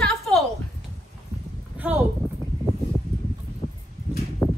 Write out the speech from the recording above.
Shuffle. Hold.